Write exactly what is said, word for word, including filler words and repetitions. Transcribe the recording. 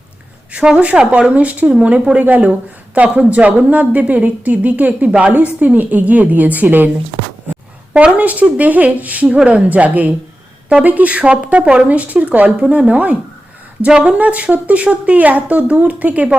সহসা পরমেষ্ঠীর মনে পড়ে গেল, তখন জগন্নাথ দেবের একটি দিকে একটি বালিশ তিনি এগিয়ে দিয়েছিলেন। পরমেষ্ঠীর দেহে শিহরণ জাগে। তবে কি সবটা পরমেষ্ঠীর কল্পনা নয়? জগন্নাথ সত্যি সত্যি এত দূর থেকে।